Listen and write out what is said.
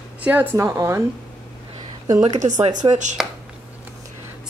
See how it's not on? Then look at this light switch.